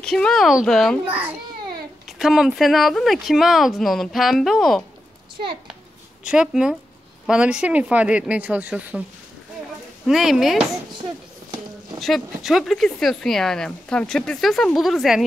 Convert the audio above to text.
Kime aldın? Tamam, sen aldın da kime aldın onu? Pembe o. Çöp. Çöp mü? Bana bir şey mi ifade etmeye çalışıyorsun? Evet. Neymiş? Çöp istiyorum. Çöplük istiyorsun yani. Tamam, çöp istiyorsan buluruz yani.